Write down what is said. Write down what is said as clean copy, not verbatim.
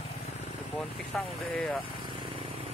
Di pohon pisang deh ya.